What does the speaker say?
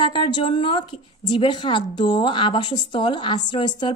থাকার জন্য জীবের খাদ্য, আবাসস্থল, আশ্রয়স্থল।